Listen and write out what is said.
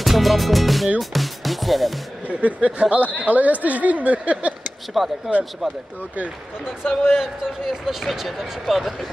Tą bramką w turnieju? Nic nie wiem. Ale jesteś winny. Przypadek, no przypadek. Okej. To tak samo jak to, że jest na świecie, to przypadek.